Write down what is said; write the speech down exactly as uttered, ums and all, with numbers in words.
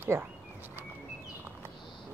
Yeah.